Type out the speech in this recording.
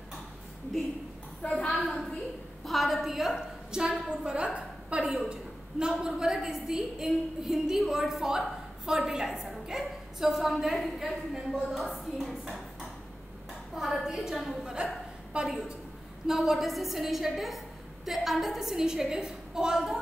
D. Pradhan Mantri Bharatiya Jan Urvarak Pariyojana. Now Urvarak is the in Hindi word for fertilizer. Okay, so from there you can remember the scheme itself. Bharatiya Jan Urvarak Pariyojana. Now what is this initiative? Under this initiative, all the